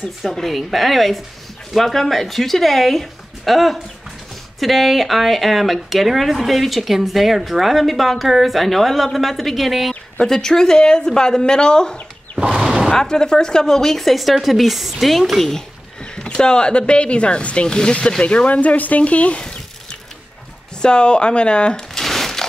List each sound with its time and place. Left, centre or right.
0.0 s speech: centre
10.2 s speech: centre
12.4 s a sound: centre
12.9 s speech: centre
16.2 s speech: centre
20.8 s speech: centre